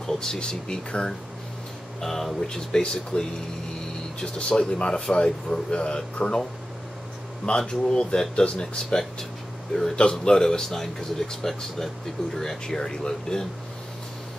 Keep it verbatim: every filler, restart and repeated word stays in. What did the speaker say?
Called C C B kern, uh, which is basically just a slightly modified uh, kernel module that doesn't expect, or it doesn't load O S nine because it expects that the booter actually already loaded in.